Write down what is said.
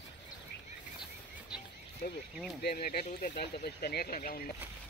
2 minute હેઠું ઉતર, ચાલતો પછી તને એકલા રાઉન્ડ.